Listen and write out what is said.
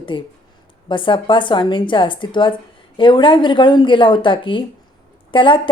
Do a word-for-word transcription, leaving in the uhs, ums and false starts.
होते. बसाप्पा स्वामींच्या अस्तित्वात एवढा विरघळून गेला होता की त्याला.